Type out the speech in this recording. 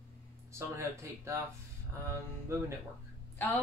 Someone had it taped off on Movie Network. Oh.